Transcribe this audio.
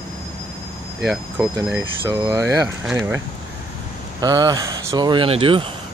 Yeah, Côte-des-Neiges. So yeah, anyway. So what we're gonna do,